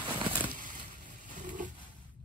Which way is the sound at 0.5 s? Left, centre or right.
Right.